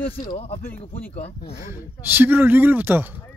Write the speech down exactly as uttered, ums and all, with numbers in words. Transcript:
했어요. 앞에 이거 보니까. 십일월 육일부터.